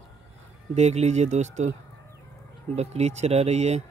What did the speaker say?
देख लीजिए दोस्तों, बकरी चरा रही है।